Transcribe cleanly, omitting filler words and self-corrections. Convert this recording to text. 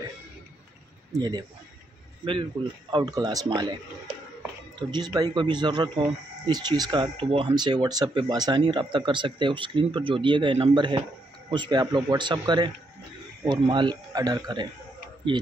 ये देखो, बिल्कुल आउट क्लास माल है। तो जिस भाई को भी ज़रूरत हो इस चीज़ का तो वो हमसे व्हाट्सएप पे बआसानी रब्ता कर सकते हैं। स्क्रीन पर जो दिए गए नंबर है उस पर आप लोग व्हाट्सएप करें और माल ऑर्डर करें। ये।